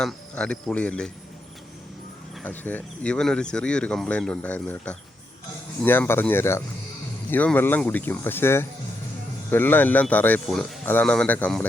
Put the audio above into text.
അടിപൊളിയല്ലേ? പക്ഷേ ഇവനൊരു ചെറിയൊരു കംപ്ലൈൻറ്റ് ഉണ്ടായിരുന്നു കേട്ടോ. ഞാൻ പറഞ്ഞുതരാം. ഇവൻ വെള്ളം കുടിക്കും, പക്ഷേ വെള്ളം എല്ലാം തറയിൽ പോണു. അതാണ് അവന്റെ കംപ്ലൈൻറ്റ്.